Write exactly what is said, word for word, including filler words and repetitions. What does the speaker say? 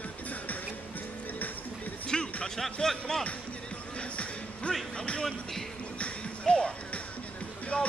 Two, touch that foot, come on. Three, how we doing? Four. Get all